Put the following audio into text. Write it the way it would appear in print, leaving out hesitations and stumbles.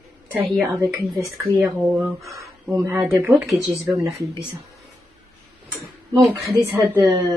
حتى هي avec une veste cuir ومع des bottes كتجي زوينة في اللبسه. Donc خديت هاد.